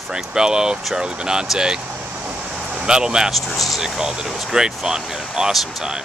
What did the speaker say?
Frank Bello, Charlie Benante, the Metal Masters, as they called it. It was great fun. We had an awesome time.